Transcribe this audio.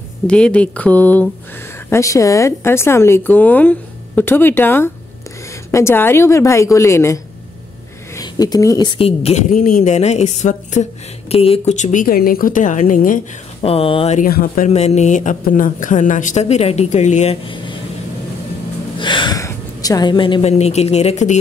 ये देखो अरशद, अस्सलाम वालेकुम, उठो बेटा, मैं जा रही हूँ फिर भाई को लेने। इतनी इसकी गहरी नींद है ना इस वक्त कि ये कुछ भी करने को तैयार नहीं है। और यहाँ पर मैंने अपना खाना नाश्ता भी रेडी कर लिया है, चाय मैंने बनने के लिए रख दी।